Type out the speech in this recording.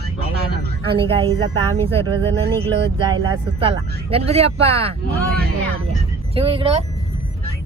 आणि गाईज, आता आम्ही सर्वजण निघलो जायला. असं चला, गणपती बाप्पा. ठेवू इकडं.